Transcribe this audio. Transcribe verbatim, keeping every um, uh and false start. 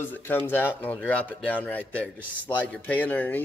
That comes out, and I'll drop it down right there. Just slide your pan underneath.